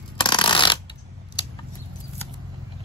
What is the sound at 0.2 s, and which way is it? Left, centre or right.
Shuffling cards, centre.